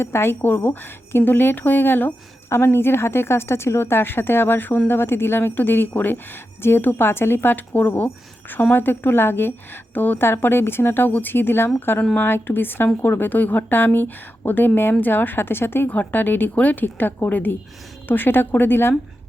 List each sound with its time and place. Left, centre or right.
0.0 s a woman's voice: left